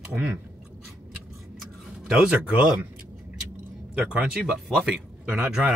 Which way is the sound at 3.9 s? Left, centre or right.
Centre.